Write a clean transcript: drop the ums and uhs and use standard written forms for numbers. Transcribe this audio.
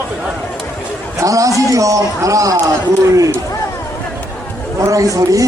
잘 아시죠? 하나, 둘, 호랑이 소리.